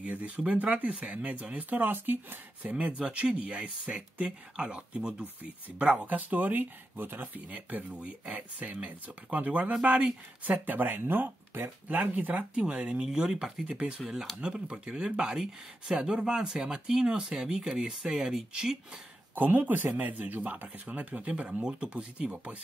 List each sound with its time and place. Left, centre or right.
0.0 s speech: right
2.0 s speech: right
2.7 s speech: right
12.0 s speech: right; by 18.9 s centre
19.3 s speech: right